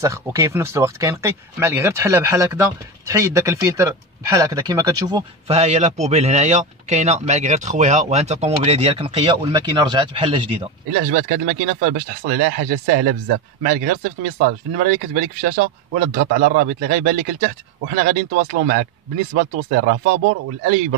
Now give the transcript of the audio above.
وكاين في نفس الوقت كينقي، ما عليك غير تحلها بحال هكذا، تحيد داك الفلتر بحال هكذا كما كتشوفوا. فها هي la poubelle هنايا كاينه، ما عليك غير تخويها وانت الطوموبيله ديالك نقية والماكينه رجعت بحال جديدة. الا عجبتك هذه الماكينة فباش تحصل عليها حاجة سهلة بزاف، ما عليك غير صيفط message في النمرة اللي كتبان لك في الشاشة ولا تضغط على الرابط اللي غيبان لك لتحت وحنا غادي نتواصلوا معاك. بالنسبة للتوصيل راه فابور والاي.